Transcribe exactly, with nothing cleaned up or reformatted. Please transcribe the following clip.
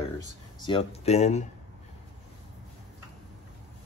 See how thin?